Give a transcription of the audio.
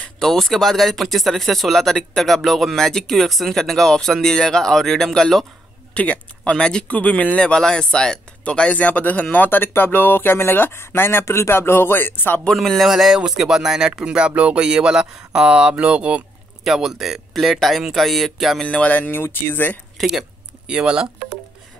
तो उसके बाद गाइस 25 तारीख से 16 तारीख तक आप लोगों को magic cube exchange करने का ऑप्शन दिया जाएगा और रिडीम कर लो, ठीक है। और मैजिक क्यूब भी मिलने वाला है शायद। तो गाइस यहाँ पर देखो 9 तारीख पे आप लोगों को क्या मिलेगा, 9 अप्रैल पे आप लोगों को साबुन मिलने वाला है। उसके बाद 9 अप्रैल पे आप लोगों को ये वाला आप लोगों को क्या बोलते हैं प्ले टाइम का ये क्या मिलने वाला है, न्यू चीज़ है, ठीक है, ये वाला।